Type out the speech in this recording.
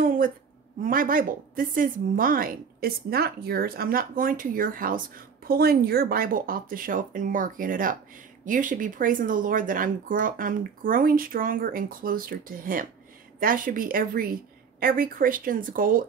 With my Bible? This is mine. It's not yours. I'm not going to your house, pulling your Bible off the shelf and marking it up. You should be praising the Lord that I'm growing stronger and closer to Him. That should be every Christian's goal.